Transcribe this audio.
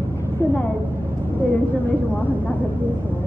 现在对人生没什么很大的追求。